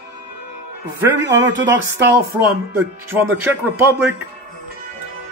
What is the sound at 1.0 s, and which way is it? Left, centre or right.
Speech, centre.